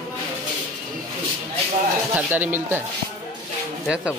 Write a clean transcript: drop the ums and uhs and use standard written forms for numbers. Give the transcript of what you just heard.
सरकारी मिलता है ये सब।